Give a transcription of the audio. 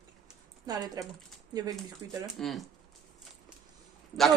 N-are treabă. E vechi biscuitele. Dacă